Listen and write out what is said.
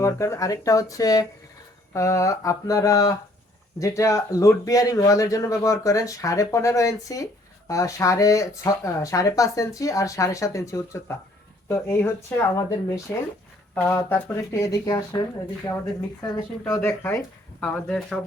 ব্যবহার করেন। আরেকটা হচ্ছে আপনারা যেটা লোড বিয়ারিং ওয়ালের জন্য ব্যবহার করেন, 15.5 ইঞ্চি, 5.5 ইঞ্চি আর 7.5 ইঞ্চি উচ্চতা। তো এই হচ্ছে আমাদের মেশিন। তারপরে একটু এদিকে আসেন, এদিকে আমাদের মিক্সার মেশিনটাও দেখাই। আমাদের সব।